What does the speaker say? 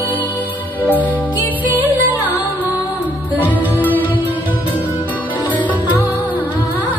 Kiphilna lama kwrwi.